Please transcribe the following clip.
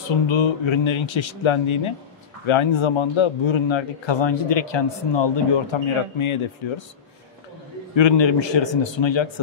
Sunduğu ürünlerin çeşitlendiğini ve aynı zamanda bu ürünlerdeki kazancı direkt kendisinin aldığı bir ortam yaratmayı hedefliyoruz. Ürünleri müşterisine sunacak.